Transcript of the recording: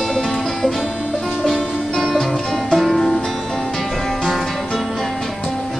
(no speech)